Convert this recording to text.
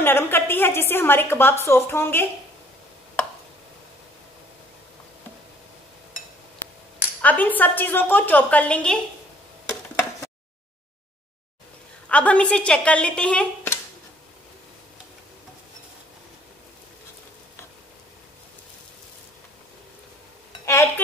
नरम करती है, जिससे हमारे कबाब सॉफ्ट होंगे। अब इन सब चीजों को चॉप कर लेंगे। अब हम इसे चेक कर लेते हैं। ऐड।